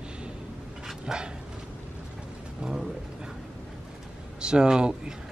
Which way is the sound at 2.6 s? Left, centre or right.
Centre.